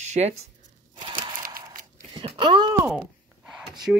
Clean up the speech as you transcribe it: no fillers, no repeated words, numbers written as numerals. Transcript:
Shit. Oh! Should we